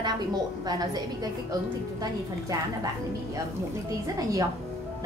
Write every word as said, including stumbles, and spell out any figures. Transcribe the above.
Đang bị mụn và nó dễ bị gây kích ứng thì chúng ta nhìn phần trán là bạn bị mụn li ti rất là nhiều.